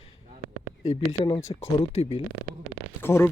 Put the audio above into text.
এই বিলটার নাম হচ্ছে খরতি বিল।